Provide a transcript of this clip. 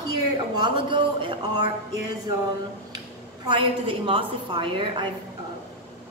Here a while ago is prior to the emulsifier, I've